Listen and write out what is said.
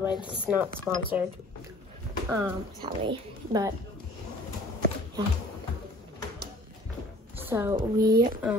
It's not sponsored, sadly, but yeah. So we